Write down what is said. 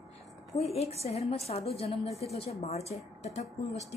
કોઈ એક શહેરમાં સાદો જન્મદર કેટલો છે? 12 છે તથા કુલ વસ્તી.